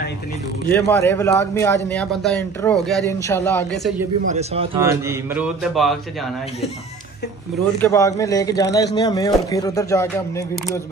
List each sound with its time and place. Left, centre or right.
0.7 s a man's voice: centre
4.3 s speech: right
4.7 s speech: centre
7.8 s speech: centre